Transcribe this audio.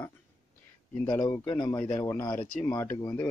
இந்த அளவுக்கு நம்ம இதை ஒன்றா அரைச்சி மாட்டுக்கு வந்து.